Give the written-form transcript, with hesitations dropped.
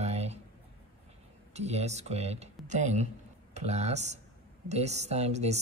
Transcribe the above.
dx squared, then plus this times this.